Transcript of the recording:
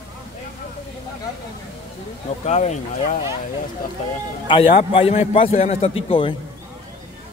No caben, allá está, hasta allá. Allá hay más espacio, allá no está Tico, ¿ve?